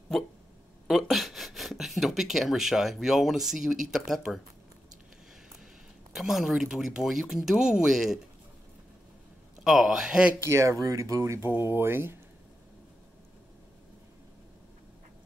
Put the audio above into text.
What? What? Don't be camera shy. We all want to see you eat the pepper. Come on, Rudy Booty Boy, you can do it. Oh, heck yeah, Rudy Booty Boy.